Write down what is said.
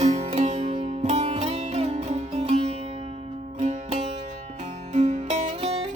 (no speech)